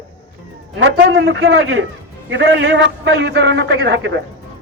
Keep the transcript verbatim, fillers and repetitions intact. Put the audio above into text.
ಮತ್ತೊಂದು ಮುಖ್ಯವಾಗಿ ಇದರಲ್ಲಿ ವಕ್ಫ್ ಬೈ ಯೂಸರ್ ಅನ್ನು ತೆಗೆದು ಹಾಕಿದ್ದಾರೆ.